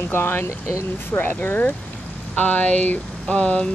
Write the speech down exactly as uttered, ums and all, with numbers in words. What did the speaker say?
Gone in forever. I um.